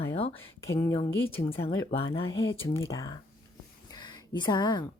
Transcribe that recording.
갱년기 증상을 완화해 줍니다. 이상.